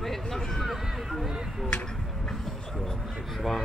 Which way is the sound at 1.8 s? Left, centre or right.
Centre.